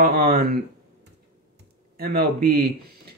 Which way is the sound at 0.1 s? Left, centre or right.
Right.